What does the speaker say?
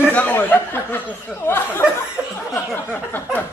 That one.